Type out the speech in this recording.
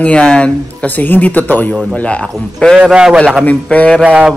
Yan kasi hindi totoo yon. Wala akong pera, wala kaming pera.